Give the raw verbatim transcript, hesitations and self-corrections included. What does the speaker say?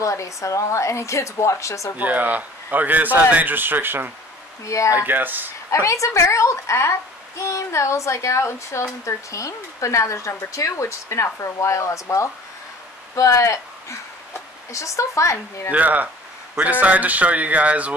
So don't let any kids watch this or play Yeah. Okay, it says age restriction. Yeah. I guess. I mean, it's a very old app game that was like out in two thousand thirteen, but now there's number two, which has been out for a while as well. But it's just still fun, you know? Yeah. We So decided to show you guys.